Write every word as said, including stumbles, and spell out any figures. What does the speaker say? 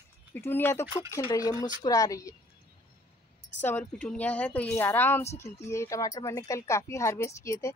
Petunia तो खूब खिल रही है, मुस्कुरा रही है। समर पिटूनिया है तो ये आराम से खिलती है। ये टमाटर मैंने कल काफ़ी हार्वेस्ट किए थे।